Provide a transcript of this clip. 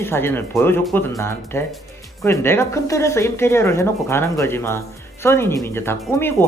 사진을 보여줬거든, 나한테. 그래 내가 큰 틀에서 인테리어를 해놓고 가는 거지만 써니님이 이제 다 꾸미고.